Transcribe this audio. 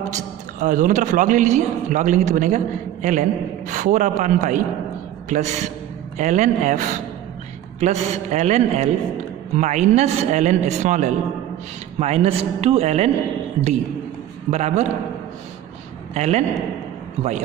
दोनों तरफ लॉग ले लीजिए, लॉग लेंगे तो बनेगा ln 4 upon pi plus ln f plus ln L minus ln small l minus 2 ln d बराबर ln y।